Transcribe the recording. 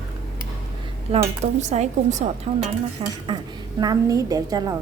เราต้องใช้กุมสอดเท่านั้นนะคะอ่ะน้ำนี้เดี๋ยวจะเรา